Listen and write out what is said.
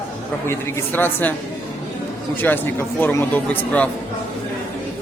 Проходит регистрация участников форума добрых справ.